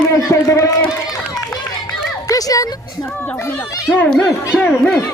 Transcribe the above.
উৎসাহিত করো। সুমি, সুমি।